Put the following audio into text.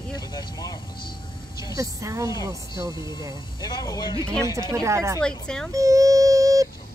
But that's marvelous. The sound will still be there. If I were wearing You can't to put out a pixelate sound? Beep.